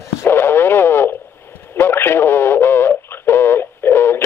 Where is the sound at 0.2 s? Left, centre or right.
Left.